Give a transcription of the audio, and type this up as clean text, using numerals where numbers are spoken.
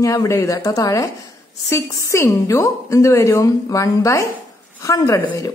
ഞാൻ ഇവിടെ എഴുതാം കേട്ടോ താഴെ. 6 ഇൻറ്റു എന്ത് വരും? 1/100 വരും.